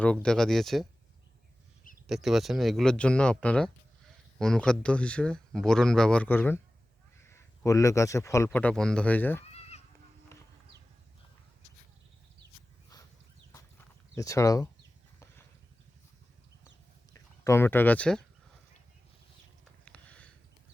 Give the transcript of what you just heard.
রোগ দেখা দিয়েছে, দেখতে পাচ্ছেন। এগুলোর জন্য আপনারা অনুখাদ্য হিসেবে বোরন ব্যবহার করবেন, করলে গাছে ফল ফোটা বন্ধ হয়ে যায়। এছাড়াও টমেটো গাছে।